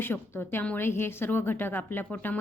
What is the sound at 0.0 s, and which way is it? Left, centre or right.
A woman's voice, left.